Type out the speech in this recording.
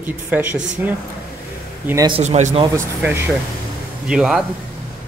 Aqui tu fecha assim, ó. E nessas mais novas tu fecha de lado.